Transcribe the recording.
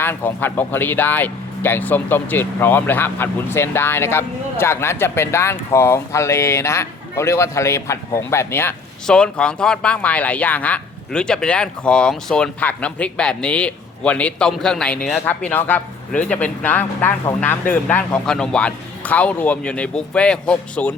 านของผัดบรอกโคลีได้ แกงส้มต้มจืดพร้อมเลยฮะผัดวุ้นเส้นได้นะครับ จากนั้นจะเป็นด้านของทะเลนะฮะเขาเรียกว่าทะเลผัดผงแบบเนี้ยโซนของทอดมากมายหลายอย่างฮะหรือจะเป็นด้านของโซนผักน้ำพริกแบบนี้ วันนี้ต้มเครื่องในเนื้อครับพี่น้องครับ หรือจะเป็นน้ำด้านของน้ำดื่มด้านของขนมหวานเข้ารวมอยู่ในบุฟเฟ่